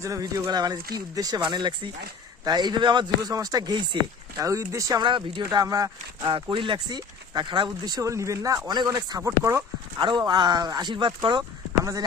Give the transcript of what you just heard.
জন্য ভিডিওগুলো বানাইছি, কি উদ্দেশ্যে বানাই লাগছি। তা এইভাবে আমার যুব সমাজটা গেইছে, তা ওই উদ্দেশ্যে আমরা ভিডিওটা আমরা করি লাগছি। তা খারাপ উদ্দেশ্য বলে নিবেন না, অনেক অনেক সাপোর্ট করো, আরও আশীর্বাদ করো, আমরা জানি।